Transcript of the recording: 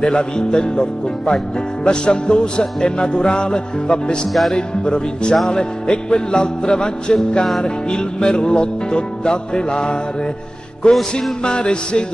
Della vita il lor compagno, la sciantosa è naturale, va a pescare il provinciale e quell'altra va a cercare il merlotto da pelare. Così il mare seduto.